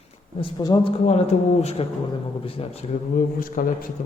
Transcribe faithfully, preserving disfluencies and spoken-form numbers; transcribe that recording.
Jest w porządku, ale te łóżka, kurde, mogły być lepsze. Gdyby były łóżka lepsze, to